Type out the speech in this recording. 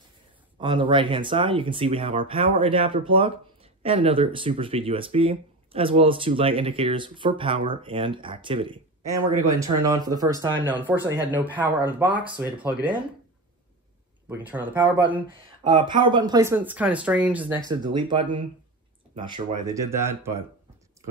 On the right-hand side, you can see we have our power adapter plug and another SuperSpeed USB, as well as two light indicators for power and activity. And we're gonna go ahead and turn it on for the first time. Now, unfortunately, it had no power out of the box, so we had to plug it in. We can turn on the power button. Power button placement's kind of strange. It's next to the delete button. Not sure why they did that, but go